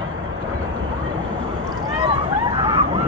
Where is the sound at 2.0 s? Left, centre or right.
Right.